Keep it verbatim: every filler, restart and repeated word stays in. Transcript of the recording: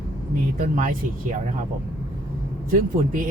มีต้นไม้สีเขียวนะครับผม ซึ่งฝุ่น พี